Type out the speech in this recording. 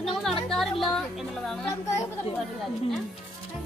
നടക്കാറില്ല എന്നുള്ളതാണ് വേറൊരു കാര്യം.